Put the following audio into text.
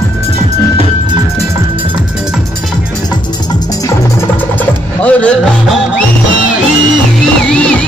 अरे राम।